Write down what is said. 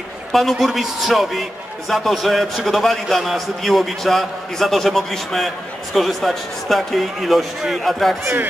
Panu burmistrzowi za to, że przygotowali dla nas Dni Łowicza i za to, że mogliśmy skorzystać z takiej ilości atrakcji.